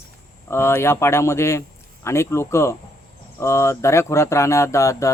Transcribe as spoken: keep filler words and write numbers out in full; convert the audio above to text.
अ, या पाड्यामध्ये अनेक लोक दऱ्याखोऱ्यात राहण्या द द.